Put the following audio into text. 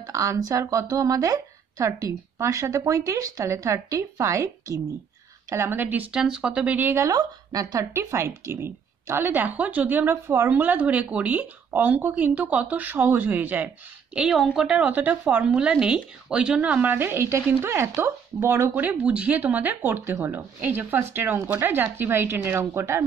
Answer কত আমাদের? 30, 5 সাথে 35, তাহলে 35 কিমি। তাহলে আমাদের ডিস্টেন্স কত বেরিয়ে গেল না 35 কিমি। তাহলে দেখো, যদি আমরা ফর্মুলা ধরে করি অঙ্ক কিন্তু কত সহজ হয়ে যায়। এই অঙ্কটার অতটা ফর্মুলা নেই, ওই জন্য আমাদের এইটা কিন্তু এত বড় করে বুঝিয়ে তোমাদের করতে হলো। এই যে ফার্স্টের অঙ্কটা, যাত্রীবাহী ট্রেনের অঙ্কটা।